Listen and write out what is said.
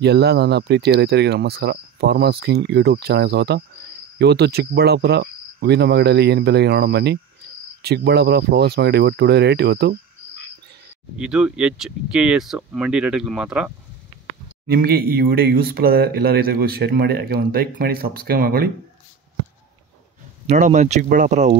ಎಲ್ಲ ನನ್ನ ಪ್ರೀತಿಯ ರೈತರಿಗೆ ನಮಸ್ಕಾರ. Farmers king YouTube channel ಸ್ವಾಗತ. ಇವತ್ತು ಚಿಕ್ಕಬಳ್ಳಾಪುರ ಹೂವಿನ ಮಾರ್ಕೆಟಲ್ಲಿ ಏನು ಬೆಲೆ ನೋಡೋಣ ಬನ್ನಿ. ಚಿಕ್ಕಬಳ್ಳಾಪುರ ಫ್ಲವರ್ಸ್ ಮಾರ್ಕೆಟ್ ಇವತ್ತು ಟುಡೇ ರೇಟ್ ಇವತ್ತು. ಇದು HKS ಮಂಡಿ ರೇಟ್ಗಳು ಮಾತ್ರ. ನಿಮಗೆ ಈ ವಿಡಿಯೋ ಯೂಸ್ಫುಲ್ ಆದ ಎಲ್ಲ ರೈತರಿಗೂ ಶೇರ್ ಮಾಡಿ, ಹಾಗೆ ಒಂದು ಲೈಕ್ ಮಾಡಿ, ಸಬ್ಸ್ಕ್ರೈಬ್ ಮಾಡ್ಕೊಳ್ಳಿ. ನೋಡೋಣ ಚಿಕ್ಕಬಳ್ಳಾಪುರ.